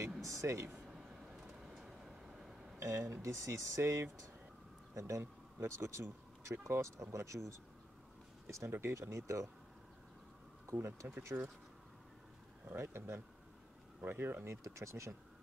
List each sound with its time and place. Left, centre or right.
0.2 s speech: right
0.8 s train: centre
2.8 s speech: right
10.7 s speech: right
12.7 s speech: right